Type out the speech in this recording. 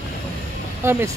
It's